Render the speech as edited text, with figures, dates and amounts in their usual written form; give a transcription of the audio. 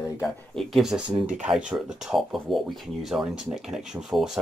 There you go. It gives us an indicator at the top of what we can use our internet connection for. So